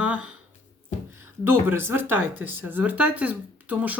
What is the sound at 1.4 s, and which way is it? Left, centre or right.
Speech, centre.